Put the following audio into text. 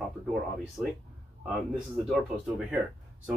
Proper door, obviously. This is the doorpost over here. So